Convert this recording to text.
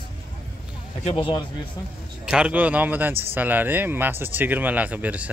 Aka, bozoringiz bersin. Kargo nomidan chiqsalaring, maxsus chegirmalar qilib berishadi.